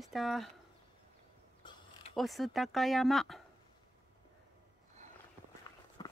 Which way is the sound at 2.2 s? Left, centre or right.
Centre.